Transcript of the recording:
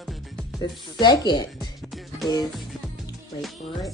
The second is, wait for it.